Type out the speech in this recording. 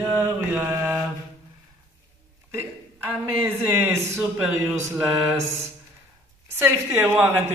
Here we have the amazing, super useless safety and warranty.